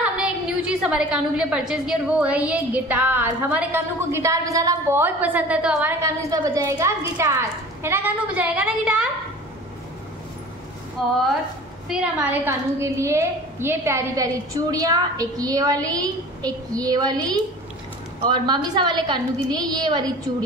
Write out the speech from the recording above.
हमने एक न्यू चीज़ हमारे कानू के लिए परचेज की और वो है ये गिटार। हमारे कानू को गिटार बजाना बहुत पसंद है, तो हमारा कानू इस बार बजाएगा गिटार, है ना कानू? बजाएगा ना गिटार? और फिर हमारे कानू के लिए ये प्यारी प्यारी चूड़ियाँ, एक ये वाली, एक ये वाली, और मामी सा वाले कानू के लिए ये वाली चूड़ी।